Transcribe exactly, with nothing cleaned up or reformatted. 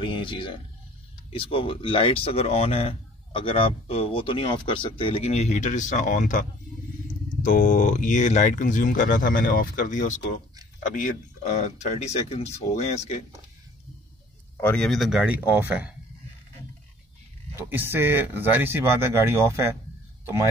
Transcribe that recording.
रही हैं ये चीज़ें। इसको लाइट्स अगर ऑन है, अगर आप वो तो नहीं ऑफ़ कर सकते, लेकिन ये हीटर इस तरह ऑन था तो ये लाइट कंज्यूम कर रहा था, मैंने ऑफ़ कर दिया उसको। अभी ये थर्टी सेकंड्स हो गए हैं इसके और ये अभी तक गाड़ी ऑफ़ है। तो इससे ज़ाहिर सी बात है गाड़ी ऑफ़ है तो।